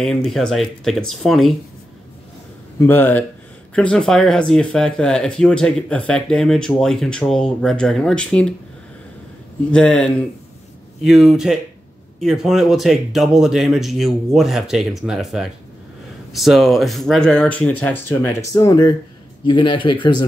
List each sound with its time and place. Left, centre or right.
0.0 s speech: centre
2.8 s speech: centre
9.7 s speech: centre